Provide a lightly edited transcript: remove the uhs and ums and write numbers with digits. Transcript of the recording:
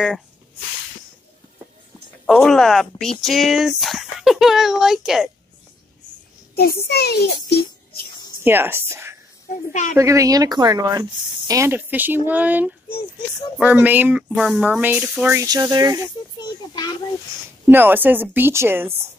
Hola, beaches. I like it. Does it say beach? Yes. Look at the unicorn one. And a fishy one. We're mermaid for each other. Does it say the bad one? No, it says beaches.